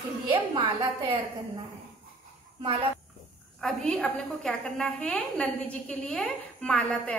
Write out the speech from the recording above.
के लिए माला तैयार करना है। माला अभी अपने को क्या करना है, नंदी जी के लिए माला तैयार।